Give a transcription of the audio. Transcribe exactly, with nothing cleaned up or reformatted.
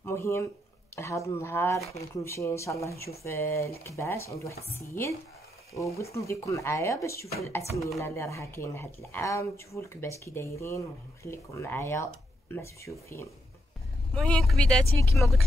مهم هذا النهار بغيت نمشي ان شاء الله نشوف الكباش عند واحد السيد، وقلت نديكم معايا باش تشوفوا الاثمنه اللي راها كاينه هذا العام، تشوفوا الكباش كي دايرين. المهم خليكم معايا ما تمشيو فين. المهم كبيداتي كما قلت.